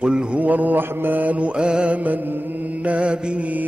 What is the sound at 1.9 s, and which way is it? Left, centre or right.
Mantra, right.